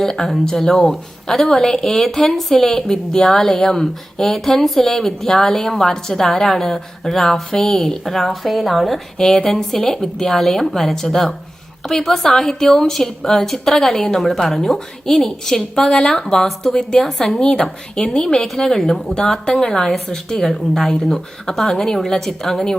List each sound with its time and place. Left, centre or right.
0.0 s a woman's voice: centre
19.0 s a woman's voice: centre